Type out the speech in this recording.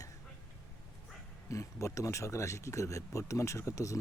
বর্তমান সরকার আসে কী করবে? বর্তমান সরকার তো।